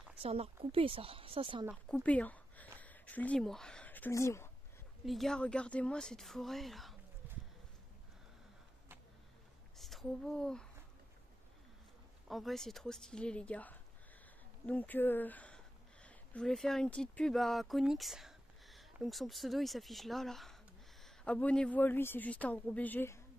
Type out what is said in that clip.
C'est un arbre coupé, ça. Ça, c'est un arbre coupé, hein. Je te le dis, moi. Je te le dis, moi. Les gars, regardez-moi cette forêt, là. C'est trop beau. En vrai, c'est trop stylé, les gars. Donc, je voulais faire une petite pub à Conix. Donc, son pseudo, il s'affiche là, là. Abonnez-vous à lui, c'est juste un gros BG.